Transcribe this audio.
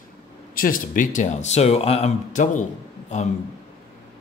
Just a beatdown. So I'm.